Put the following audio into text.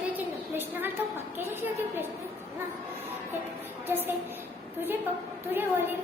चिन्ह. प्रश्नार्थक वाक्याच्या शेवटी प्रश्न चिन्ह येतो. जसे तुझे वडील.